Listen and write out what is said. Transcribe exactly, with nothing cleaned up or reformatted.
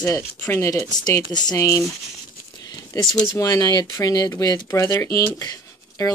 It printed, it stayed the same. This was one I had printed with Brother ink.